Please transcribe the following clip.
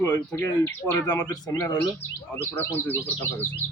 থেকে এই পরে যে আমাদের সেমিনার হলো, আমাদের প্রায় 50 বছর কাছাকাছি।